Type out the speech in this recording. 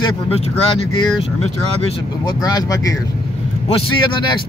It for Mr. Grind Your Gears or Mr. Obvious and what grinds my gears. We'll see you in the next.